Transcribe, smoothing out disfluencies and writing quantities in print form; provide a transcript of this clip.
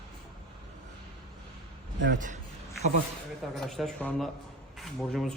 Evet. Kapat. Evet arkadaşlar, şu anda borcumuzu